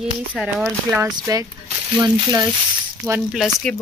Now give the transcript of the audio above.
यही सारा। और glass bag, OnePlus के।